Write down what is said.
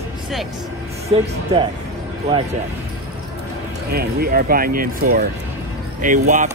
Six. Six deck blackjack. And we are buying in for a whopping